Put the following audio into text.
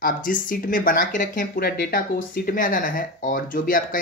आप जिस सीट में बना के रखे हैं पूरा डेटा को उस सीट में आ जाना है और जो भी आपका।